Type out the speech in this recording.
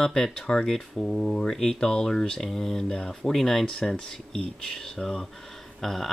Up at Target for $8.49 each. So.